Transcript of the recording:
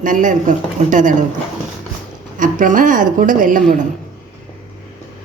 நல்லா இருக்கும், ஒட்டாத அளவுக்கு. அப்புறமா அது கூட வெல்லம் போடணும்.